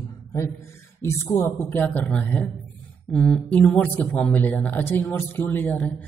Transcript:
Right. इसको आपको क्या करना है, इनवर्स के फॉर्म में ले जाना। अच्छा, इनवर्स क्यों ले जा रहे हैं?